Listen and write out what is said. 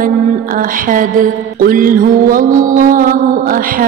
أحد. قل هو الله أحد.